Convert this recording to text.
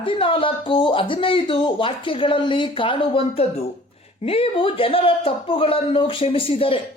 14, 15 ವಾಕ್ಯಗಳಲ್ಲಿ ಕಾಣುವಂಥದ್ದು, ನೀವು ಜನರ ತಪ್ಪುಗಳನ್ನು ಕ್ಷಮಿಸಿದರೆ.